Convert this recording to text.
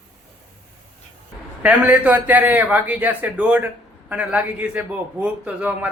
Family, તો અત્યારે વાગી જશે 1:30 અને લાગી ગઈ છે બહુ ભૂખ. તો જો અમારા.